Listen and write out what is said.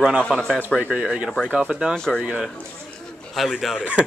Run off on a fast break. Are you going to break off a dunk, or are you going to? Highly doubt it.